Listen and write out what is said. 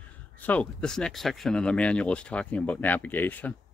So this next section in the manual is talking about navigation.